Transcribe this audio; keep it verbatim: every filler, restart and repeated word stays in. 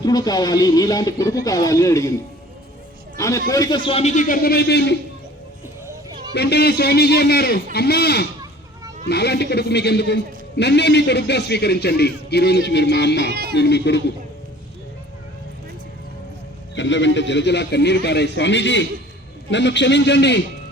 పుత్రుడు కావాలి, నీలాంటి కొడుకు కావాలి అని అడిగింది. ఆమె కోరిక స్వామీజీకి అర్థమైపోయింది. వెంటనే స్వామీజీ అన్నారు, అమ్మా, నాలాంటి కొడుకు మీకెందుకు, నన్నే మీ కొడుకుగా స్వీకరించండి. ఈ రోజు నుంచి మీరు మా అమ్మ, నేను మీ కొడుకు. కళ్ళ వెంట జలజల కన్నీరు కారాయి. స్వామీజీ, నన్ను క్షమించండి.